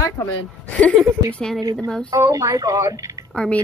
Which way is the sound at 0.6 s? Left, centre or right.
Left.